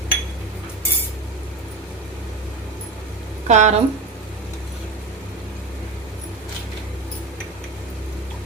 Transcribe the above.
కారం.